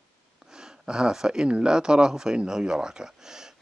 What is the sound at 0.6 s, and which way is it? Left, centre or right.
Speech, centre.